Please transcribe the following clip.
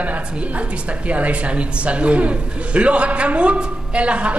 מעצמי, אל תסתכלי עליי שאני צנום. לא הכמות, אלא.